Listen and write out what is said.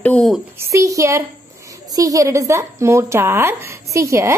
2. See here, it is the mortar. See here.